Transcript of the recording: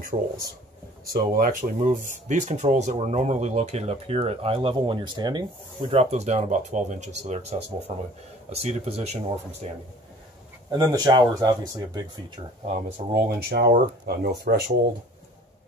Controls. So we'll actually move these controls that were normally located up here at eye level when you're standing. We drop those down about 12 inches so they're accessible from a seated position or from standing. And then the shower is obviously a big feature. It's a roll-in shower, no threshold.